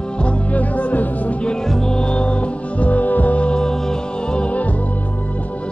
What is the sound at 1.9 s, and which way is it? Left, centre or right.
Music, left.